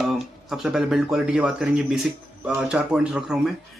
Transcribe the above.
सबसे पहले build quality की बात करेंगे। बेसिक 4 पॉइंट्स रख रहा हूँ मैं।